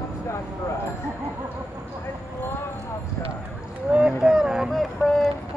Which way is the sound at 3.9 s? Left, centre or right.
Centre.